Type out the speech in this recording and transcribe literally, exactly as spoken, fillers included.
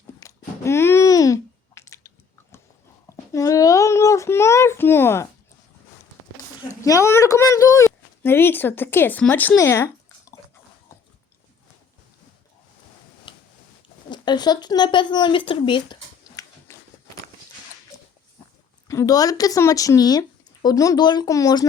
Ммм. Реально смачно. Я вам рекомендую. Дивіться, таке смачне. А що тут написано, містер Біст? Дольки смачні. Одну дольку можна.